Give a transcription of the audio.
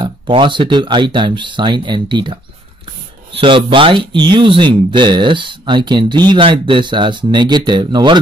Positive I times sine n theta. So by using this, I can rewrite this as negative. Now what is